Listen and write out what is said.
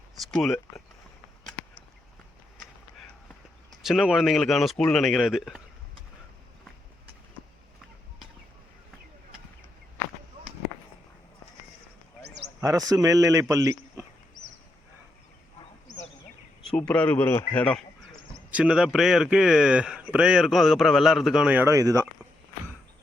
School சின்ன குழந்தைங்களுக்கான school நினைக்கிறேன் இது. அரசு மேல்நிலைப்பள்ளி. சூப்பராக இருக்கு பாருங்க இடம். சின்னதாக ப்ரேயருக்கும் அதுக்கப்புறம் விளாட்றதுக்கான இடம் இதுதான்.